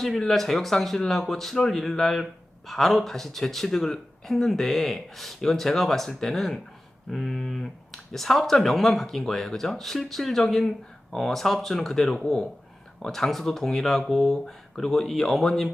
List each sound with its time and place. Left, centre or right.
0.0 s speech: centre
12.2 s speech: centre